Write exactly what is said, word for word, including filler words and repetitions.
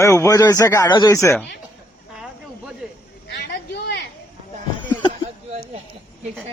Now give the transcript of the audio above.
હવે ઊભો જોઈશે કે આડો જોઈશે? આડો જ જોવે.